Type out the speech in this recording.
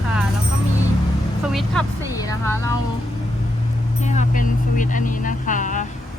ค่ะ แล้วก็มีสวิตช์ขับสี่นะคะ เรา นี่ค่ะเป็นสวิตช์อันนี้นะคะ